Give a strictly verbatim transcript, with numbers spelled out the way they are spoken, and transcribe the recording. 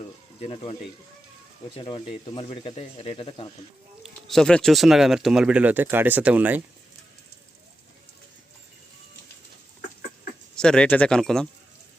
జరిగినటువంటి వచ్చినటువంటి తుమ్మల బీడికి అయితే రేట్ అయితే కనుక్కుందాం. సో ఫ్రెండ్స్, చూస్తున్నారు కదా మరి, తుమ్మల బీడిలో అయితే కాడీస్ అయితే ఉన్నాయి. సార్, రేట్లు అయితే కనుక్కుందాం.